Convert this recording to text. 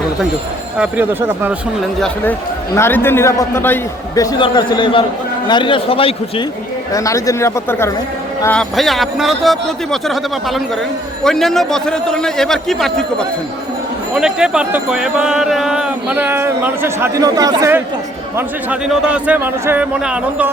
Thank you. প্রিয় দর্শক, আপনারা শুনলেন যে আসলে নারীদের নিরাপত্তাটাই বেশি দরকার ছিল। এবার নারীরা সবাই খুশি নারীদের নিরাপত্তার কারণে। ভাইয়া, আপনারা তো প্রতি বছর হয়তো বা পালন করেন, অন্যান্য বছরের তুলনায় এবার কি পার্থক্য পাচ্ছেন? অনেকটাই পার্থক্য। এবার মানে মানুষের স্বাধীনতা আছে, মানুষের স্বাধীনতা আছে, মানুষের মনে আনন্দ।